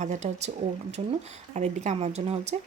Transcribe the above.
ভাজাটা হচ্ছে ওর জন্য, আর এদিকে আমার জন্য হচ্ছে।